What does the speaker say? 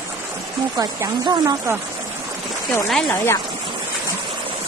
Mus kom ceev zog no kom caum laib lawv yom.